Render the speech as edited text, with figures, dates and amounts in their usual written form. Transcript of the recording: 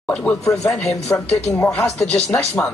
What will prevent him from taking more hostages next month?